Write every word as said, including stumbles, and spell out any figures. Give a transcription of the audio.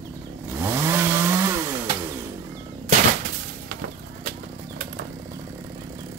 (no speech)